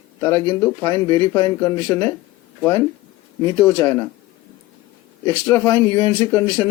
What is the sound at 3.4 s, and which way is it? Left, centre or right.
Speech, centre.